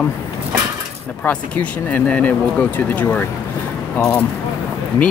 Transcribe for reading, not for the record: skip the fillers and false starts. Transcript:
The prosecution, and then it will go to the jury. Me.